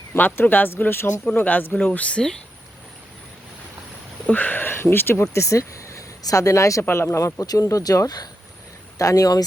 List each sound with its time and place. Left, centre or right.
0.1 s speech: left
1.2 s speech: centre
4.3 s speech: left
6.8 s speech: left